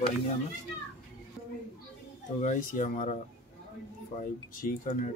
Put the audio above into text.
पड़ेंगे हमें। तो गाइस ये हमारा 5G का नेट।